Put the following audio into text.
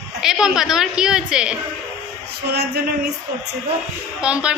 এ পম্পা, তোমার কি হয়েছে? শোনার জন্য মিস করছে গো। পম্পার।